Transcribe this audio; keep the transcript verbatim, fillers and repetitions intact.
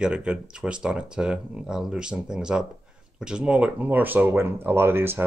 Get a good twist on it to uh, loosen things up, which is more, more so when a lot of these have.